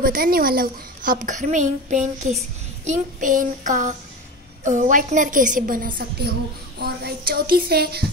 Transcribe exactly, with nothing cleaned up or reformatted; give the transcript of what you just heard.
बताने वाला हूँ आप घर में इंक पेन के इंक पेन का वाइटनर कैसे बना सकते हो। और गाइस चौथी से।